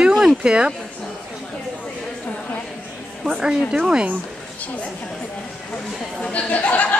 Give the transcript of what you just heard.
Doing, Pip? What are you doing?